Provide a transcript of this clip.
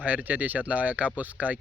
बाहेरच्या देशातला कापूस काय.